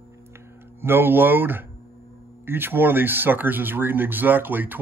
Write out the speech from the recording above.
No load. Each one of these suckers is reading exactly